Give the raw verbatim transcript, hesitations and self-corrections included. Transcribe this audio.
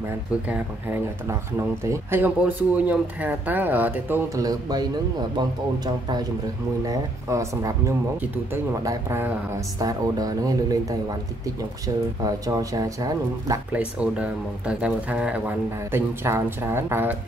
បានធ្វើការបង្ហាញទៅដល់ក្នុងទេ។ហើយបងប្អូនសួរខ្ញុំថាតើតកតងទៅលើបីហ្នឹងបងប្អូនចង់ប្រើជម្រើសមួយណា?សម្រាប់ខ្ញុំហ្មងជាទូទៅខ្ញុំអត់ដែលប្រើ start order ហ្នឹងឯងលើកលែងតែអីវ៉ាន់តិចតិចខ្ញុំខ្ជិលចរចាច្រើនខ្ញុំដាក់ place order ហ្មងទៅតែបើថាអីវ៉ាន់ដែលទិញច្រើនច្រើនប្រើ។